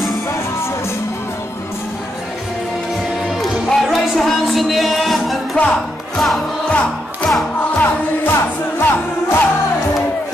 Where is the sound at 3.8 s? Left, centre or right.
Centre.